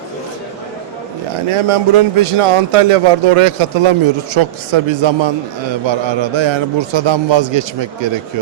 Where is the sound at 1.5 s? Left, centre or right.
Right.